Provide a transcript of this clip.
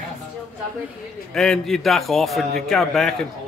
And you duck off and you go back and